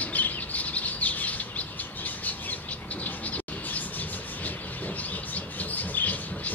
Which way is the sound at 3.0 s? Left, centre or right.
Left.